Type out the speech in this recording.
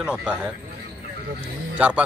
होता है 4-5।